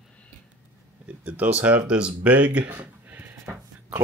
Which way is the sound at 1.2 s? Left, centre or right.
Right.